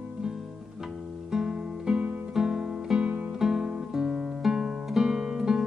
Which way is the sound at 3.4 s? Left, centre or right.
Centre.